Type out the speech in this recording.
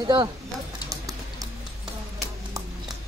Ito.